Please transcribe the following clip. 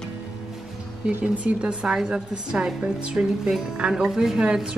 You can see the size of this diaper, it's really big, and over here it's